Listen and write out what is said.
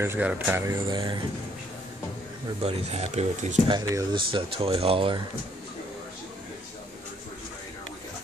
There's got a patio there. Everybody's happy with these patios. This is a toy hauler.